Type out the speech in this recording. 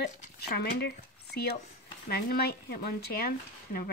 Charmander, Seal, Magnemite, Hitmonchan, and a